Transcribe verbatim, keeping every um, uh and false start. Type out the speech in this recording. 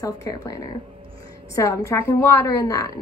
Self-care planner. So I'm tracking water in that.